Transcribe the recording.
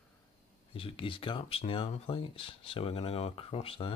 His gaps in the arm plates, so we're going to go across there.